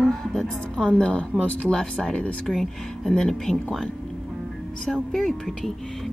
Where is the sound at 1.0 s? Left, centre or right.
Left.